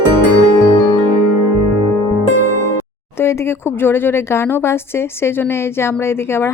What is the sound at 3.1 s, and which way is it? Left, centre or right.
Speech, left.